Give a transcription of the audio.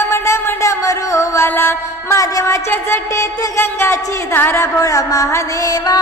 डम डमरूवाला, महादेवाच्या जटेत गंगाची धारा, भोळा महादेवा.